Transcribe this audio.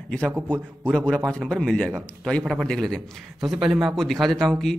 जिससे आपको पूरा पूरा 5 नंबर मिल जाएगा। तो आइए फटाफट देख लेते हैं। सबसे पहले मैं आपको दिखा देता हूँ कि।